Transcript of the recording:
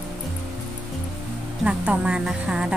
หลักต่อมานะคะ